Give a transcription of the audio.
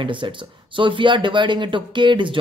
Sets. So if we are dividing into k disjoint.